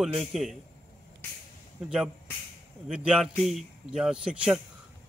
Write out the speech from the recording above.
को लेके जब विद्यार्थी या शिक्षक।